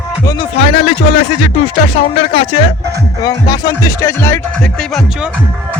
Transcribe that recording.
বন্ধু, ফাইনালি চলে এসেছি টু স্টার সাউন্ডের কাছে এবং বাসন্তী স্টেজ লাইট দেখতেই পাচ্ছ।